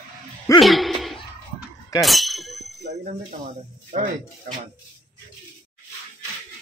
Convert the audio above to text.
Kai. Lagi nang kamada. Oi, kaman.